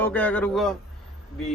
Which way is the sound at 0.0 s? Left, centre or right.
Centre.